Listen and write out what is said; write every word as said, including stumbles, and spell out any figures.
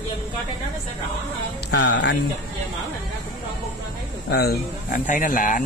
Giờ mình coi trên đó nó sẽ rõ hơn. À, anh chụp về mở hình ra cũng đâu không thấy được. Ừ, anh thấy nó lạ. Anh.